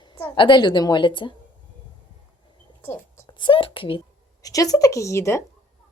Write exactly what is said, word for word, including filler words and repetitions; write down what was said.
А де люди моляться? В церкві. Що це таке їде?